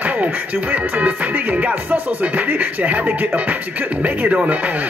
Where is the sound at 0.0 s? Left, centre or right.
Right.